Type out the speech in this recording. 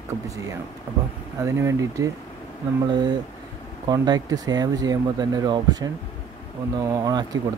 Backup ചെയ്യണം. അപ്പം അതിന് വേണ്ടിയിട്ട് നമ്മൾ കോണ്ടാക്റ്റ് സേവ് ചെയ്യുമ്പോൾ തന്നെ ഒരു ഓപ്ഷൻ ഒന്ന് ഓണാക്കി.